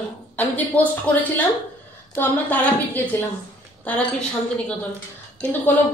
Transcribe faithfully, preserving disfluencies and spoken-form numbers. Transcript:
আমি যে পোস্ট করেছিলাম, তো আমরা তারাপীঠ গেছিলাম, তারাপীঠ শান্তিনিকেতন, কিন্তু কোনো।